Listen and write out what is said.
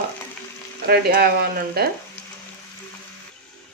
Ready ആവാനുണ്ട്.